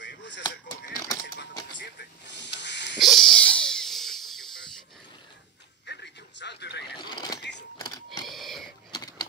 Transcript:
Luego se acercó Henry silbando como siempre. Respondió Percy. Henry dio un salto y regresó al cobertizo.